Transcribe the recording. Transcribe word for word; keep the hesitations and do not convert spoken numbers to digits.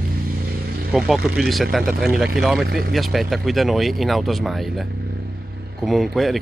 Con poco più di settantatremila chilometri vi aspetta qui da noi in Autosmile. Comunque.